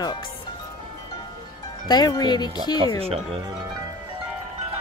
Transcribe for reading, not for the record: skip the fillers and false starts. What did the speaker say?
They are really cute. Coffee shop there.